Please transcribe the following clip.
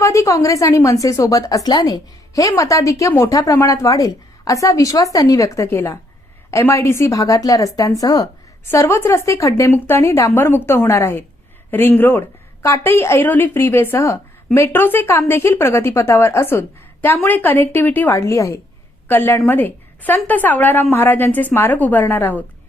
राष्ट्रवादी काँग्रेस आणि मनसेसोबत असल्याने हे मताधिक्य मोठ्या प्रमाणात वाढेल, असा विश्वास त्यांनी व्यक्त केला. एमआयडीसी भागातल्या रस्त्यांसह सर्वच रस्ते खड्डेमुक्त आणि डांबरमुक्त होणार आहेत. रिंग रोड, काटई ऐरोली फ्रीवेसह मेट्रोचे काम देखील प्रगतीपथावर असून त्यामुळे कनेक्टिव्हिटी वाढली आहे. कल्याणमध्ये संत सावळाराम महाराजांचे स्मारक उभारणार आहोत.